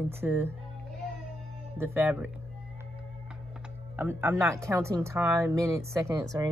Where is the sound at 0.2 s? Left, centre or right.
Centre.